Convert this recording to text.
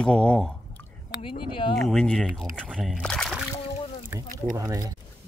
이거. 웬일이야? 이거 웬일이야, 이거 엄청 크네. 요거는 네? 돌 하네.